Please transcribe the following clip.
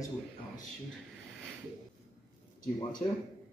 Oh shoot. Do you want to?